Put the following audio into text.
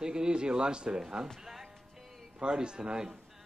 Take it easy at lunch today, huh? Party's tonight.